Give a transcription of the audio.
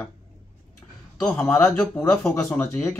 तो हमारा जो पूरा फोकस होना चाहिए कि